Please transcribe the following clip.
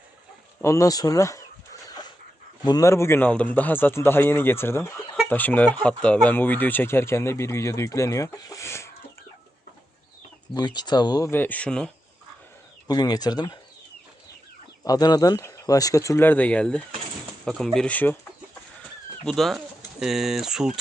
Ondan sonra bunları bugün aldım. Daha zaten daha yeni getirdim. Hatta ben bu videoyu çekerken de bir videoda yükleniyor. Bu iki tavuğu ve şunu bugün getirdim. Adana'dan başka türler de geldi. Bakın biri şu. Bu da Sultan.